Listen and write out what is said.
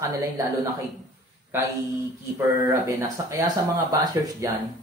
Kanila yun, lalo na kay Kiefer Ravena. Kaya sa mga bashers dyan,